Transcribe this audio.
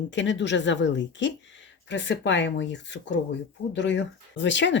Не дуже завеликі. Присипаємо їх цукровою пудрою. Звичайно,